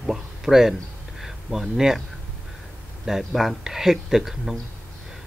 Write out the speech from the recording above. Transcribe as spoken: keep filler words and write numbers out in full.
របស់ friend របស់អ្នកដែលបាន tag ទៅក្នុង។